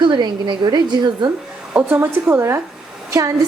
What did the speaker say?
Rengine göre cihazın otomatik olarak kendi